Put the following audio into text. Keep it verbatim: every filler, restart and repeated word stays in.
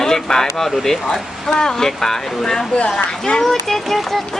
เรียกปลาให้พ่อดูดิ อะไรเหรอ เรียกปลาให้ดูดิ เบื่อหลาน จูจูจูจู